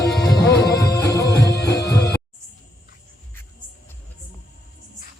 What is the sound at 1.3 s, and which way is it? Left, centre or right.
Music, left.